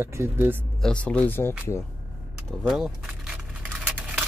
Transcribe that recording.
Aqui essa luzinha aqui, ó. Tá vendo?